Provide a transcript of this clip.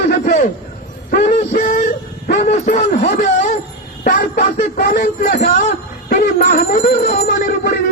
এসেছে, পুলিশের প্রমোশন হবে, তার পাশে কমেন্ট লেখা, তিনি মাহমুদুর রহমানের উপরে।